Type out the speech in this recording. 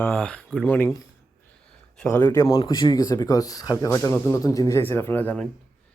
Good morning. সকালে উঠিয়া মন খুশি হয়ে গেছে, because কালকে হয়তো নতুন নতুন জিনিস আইছে, আপনারা জানেন।